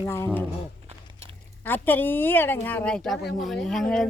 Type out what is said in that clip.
ഞങ്ങൾ പോകും. അത്രയും ഇടങ്ങാറായിട്ടാ കുഞ്ഞാണി ഞങ്ങൾ.